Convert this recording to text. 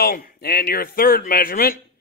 And your third measurement.